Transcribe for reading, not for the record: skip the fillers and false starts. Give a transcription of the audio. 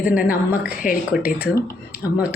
ಇದು ನನ್ನ ಅಮ್ಮ ಹೇಳಿಕೊಟ್ಟಿದ್ದು. ಅಮ್ಮ.